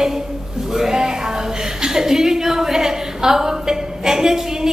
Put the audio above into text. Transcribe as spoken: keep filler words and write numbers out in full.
Where? Do you know where our panel clinic?